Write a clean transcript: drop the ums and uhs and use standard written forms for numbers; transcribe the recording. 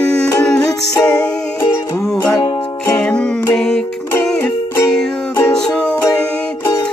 Say what can make me feel this way?